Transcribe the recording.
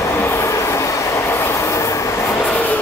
(no speech)